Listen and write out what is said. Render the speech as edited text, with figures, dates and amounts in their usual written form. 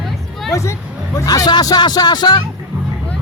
আসো আসো আসো আসো।